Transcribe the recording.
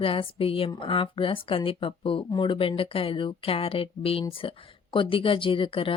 glass బియ్యం, half glass కందిపప్పు, 3 బెండకాయలు, క్యారెట్, బీన్స్, కొద్దిగా జీలకర్ర,